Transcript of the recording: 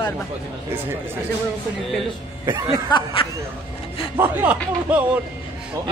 Ese juego con mi pelo. Mamá, por favor.